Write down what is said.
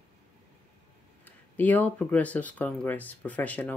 The All Progressives Congress Professional.